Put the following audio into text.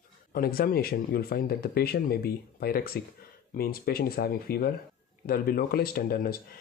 On examination, you will find that the patient may be pyrexic, means patient is having fever. There will be localized tenderness.